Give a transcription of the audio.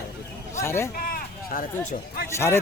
350। সাড়ে।